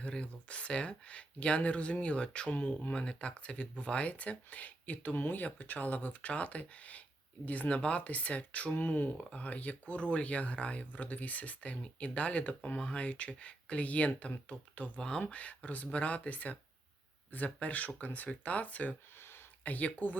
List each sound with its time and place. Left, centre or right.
0.1 s speech: left
19.2 s a sound: left
19.6 s speech: left